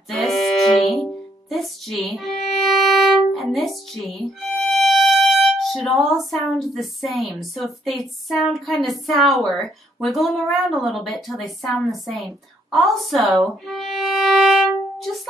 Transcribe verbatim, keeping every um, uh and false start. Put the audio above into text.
This G, this G, and this G should all sound the same. So if they sound kind of sour, wiggle them around a little bit till they sound the same. Also, just